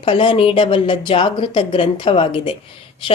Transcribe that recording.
ಫಲ ನೀಡಬಲ್ಲ ಜಾಗೃತ ಗ್ರಂಥವಾಗಿದೆ.